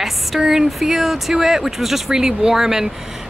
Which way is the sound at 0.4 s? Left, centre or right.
Centre.